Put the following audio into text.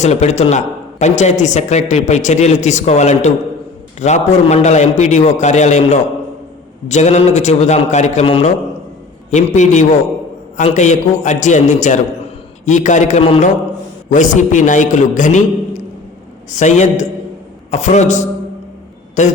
పెడుతున్న పంచాయతీ సెక్రటరీపై చర్యలు తీసుకోవాలంటూ రాపూర్ మండల ఎంపీడీఓ కార్యాలయంలో జగనన్నకు చెబుదాం కార్యక్రమంలో ఎంపీడీఓ అంకయ్యకు అర్జీ అందించారు. ఈ కార్యక్రమంలో వైసీపీ నాయకులు ఘని, సయ్యద్ అఫ్రోజ్.